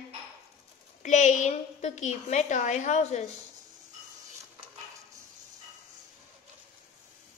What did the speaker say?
Playing to keep my toy houses.